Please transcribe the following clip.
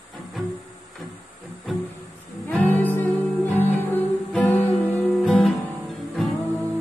Sinasamba ang tanging.